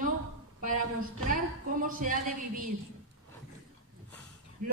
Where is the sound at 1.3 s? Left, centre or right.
Right.